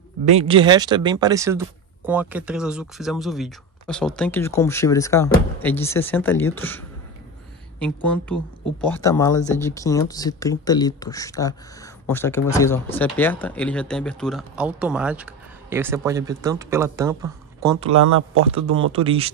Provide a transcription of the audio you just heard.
Bem, de resto é bem parecido com a Q3 azul que fizemos o vídeo. Pessoal, o tanque de combustível desse carro é de 60 litros, enquanto o porta-malas é de 530 litros, tá? Vou mostrar aqui a vocês, ó. Você aperta, ele já tem abertura automática. E aí você pode abrir tanto pela tampa quanto lá na porta do motorista.